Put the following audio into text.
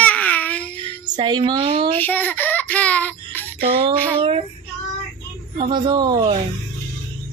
Simon. Thor. Amador.